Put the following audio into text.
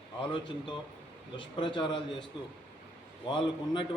ఆలోచనతో దుష్ప్రచారాలు చేస్తూ వాళ్ళకున్నటువంటి.